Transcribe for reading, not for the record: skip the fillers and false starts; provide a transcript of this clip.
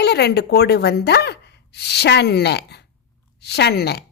ரெண்டு கோடு வந்தால் ஷன்னு ஷன்னு.